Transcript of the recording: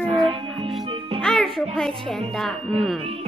20块钱的。嗯。